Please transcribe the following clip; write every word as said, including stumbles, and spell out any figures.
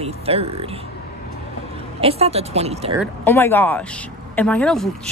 Third. It's not the twenty-third. Oh my gosh. Am I gonna